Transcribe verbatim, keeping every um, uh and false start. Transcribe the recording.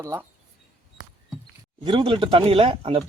இருபது லிட்டர் தண்ணியில் அந்த.